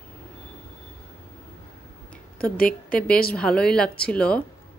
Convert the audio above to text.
তো দেখতে বেশ ভালোই লাগছিল।